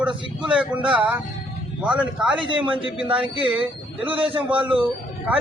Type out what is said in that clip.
కూడా సిగ్గు లేకుండా వాళ్ళని ఖాళీ చేయమని చెప్పిన దానికి తెలుగుదేశం వాళ్ళు.